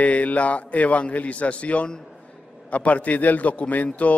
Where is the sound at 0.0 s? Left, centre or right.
Left.